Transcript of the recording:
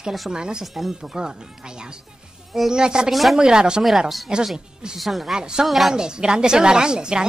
Que los humanos están un poco rayados. Nuestra primera... Son muy raros, eso sí. Son raros, son grandes. Grandes y raros. Grandes.